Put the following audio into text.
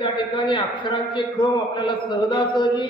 त्या ठिकाणी अक्षरांचे क्रम आपल्याला सहजासहजी.